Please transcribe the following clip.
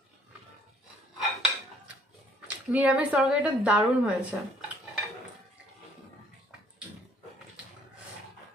নিরামিষ তরকারিটা দারুণ হয়েছে।